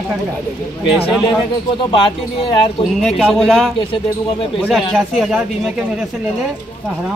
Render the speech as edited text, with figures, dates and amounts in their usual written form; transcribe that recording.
पैसे लेने के को तो बात ही नहीं है यार। तुमने क्या बोला? कैसे दे दूंगा मैं पैसे? बोले 88,000 बीमे के मेरे से ले ले तो हराम।